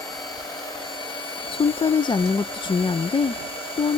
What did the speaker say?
손 자르지 않는 것도 중요한데.